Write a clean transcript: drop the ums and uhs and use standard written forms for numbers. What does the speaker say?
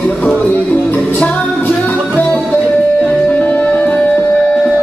우리들의 청춘.